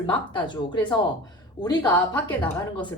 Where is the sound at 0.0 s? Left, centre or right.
Centre.